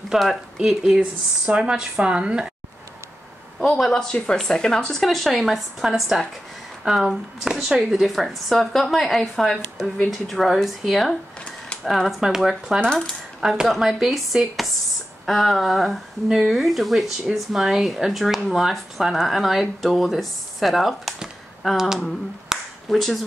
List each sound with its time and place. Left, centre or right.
0.1 s speech: centre
3.8 s speech: centre
12.8 s speech: centre
13.4 s speech: centre
22.5 s a sound: centre
22.8 s speech: centre